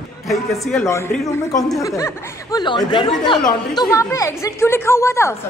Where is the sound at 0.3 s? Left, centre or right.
Centre.